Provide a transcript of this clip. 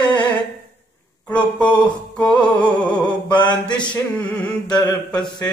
کړو په اوښکو باندې شین در پسې.